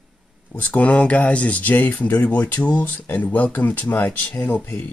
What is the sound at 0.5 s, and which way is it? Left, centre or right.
Speech, left.